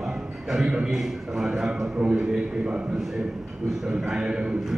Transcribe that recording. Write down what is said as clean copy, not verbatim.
कभी कभी समाचार पत्रों में देख के बातन से कुछ कविताएं अगर उनकी।